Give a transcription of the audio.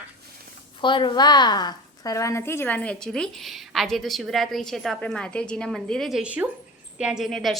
ફરવા. ફરવા નથી જવાનું એકચ્યુઅલી. આજે તો શિવરાત્રિ છે, તો આપણે મહાદેવજીના મંદિરે જઈશું. ત્યાં જઈને દર્શન.